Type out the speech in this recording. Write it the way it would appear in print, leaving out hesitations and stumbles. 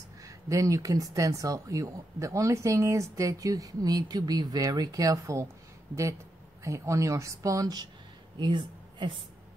Then you can stencil. The only thing is that you need to be very careful that on your sponge is as